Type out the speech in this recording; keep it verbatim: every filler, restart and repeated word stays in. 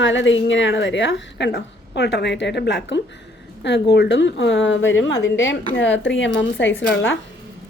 മാല ദേ ഇങ്ങനെയാണ് വരിക, കണ്ടോ? ഓൾട്ടർനേറ്റ് ആയിട്ട് ബ്ലാക്കും ഗോൾഡും വരും. അതിന്റെ three M M സൈസിലുള്ള.